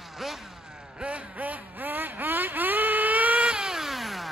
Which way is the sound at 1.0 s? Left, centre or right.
Right.